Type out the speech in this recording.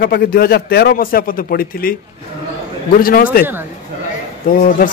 ପାଖାପାଖି 2013 ମସିହା ପତେ ପଢ଼ିଥିଲି। ଗୁରୁଜୀ ନମସ୍ତେ। ତ ଦର୍ଶକ।